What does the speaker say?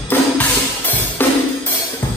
(no speech)